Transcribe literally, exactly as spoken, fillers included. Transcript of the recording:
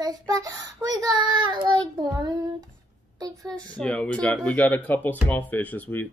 Fish, but we got like one big fish. Yeah, we got we got a couple small fishes. We.